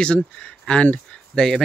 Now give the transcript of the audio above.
And they eventually